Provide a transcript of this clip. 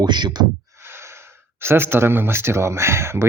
Ощупь. Все старими мастерами. Бо